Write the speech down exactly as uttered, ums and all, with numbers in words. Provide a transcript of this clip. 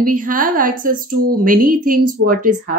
We have access to many things what is happening.